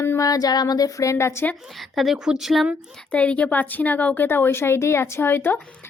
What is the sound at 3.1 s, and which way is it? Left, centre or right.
Speech, centre.